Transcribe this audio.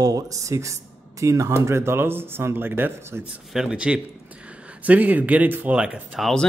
$1,600, something like that. So it's fairly cheap. So if you could get it for like 1,000.